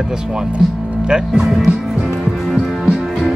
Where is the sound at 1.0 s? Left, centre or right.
Centre.